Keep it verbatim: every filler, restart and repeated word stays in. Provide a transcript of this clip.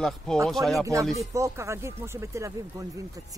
לך פה, שהיה פה הכל נגנב לי פה, כרגיל, כמו שבתל אביב גונבים את הציוד.